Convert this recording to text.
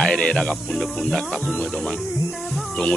Aire dak appun dé pundak tapumé domang. To.